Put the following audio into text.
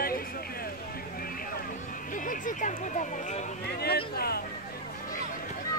Dochodźcie tam podawać. Nie, nie tam.